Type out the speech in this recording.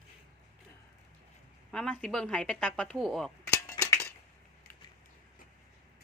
มามาสิเบิ่งไหไปตักปลาทูออก